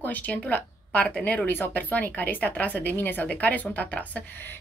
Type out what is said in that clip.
Conștientul partenerului sau persoanei care este atrasă de mine sau de care sunt atrasă.